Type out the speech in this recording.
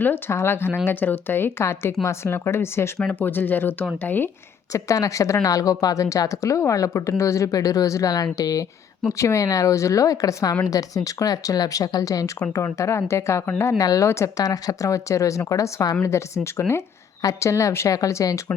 చాలా ఘనంగా జరుగుతాయి. కార్తీక మాసంలో కూడా విశేషమైన పూజలు జరుగుతూ ఉంటాయి. చిత్తా నక్షత్రం 4వ పాదం జాతకులు వాళ్ళ పుట్టినరోజులు, పెళ్లి రోజులు అలాంటి ముఖ్యమైన రోజుల్లో ఇక్కడ స్వామిని దర్శించుకుని అర్చనలు అభిషేకాలు చేయించుకుంటూ ఉంటారు. అంతేకాకుండా నెలలో చిత్తా నక్షత్రం వచ్చే రోజున కూడా స్వామిని దర్శించుకుని అర్చనలు అభిషేకాలు చేయించుకుంటారు.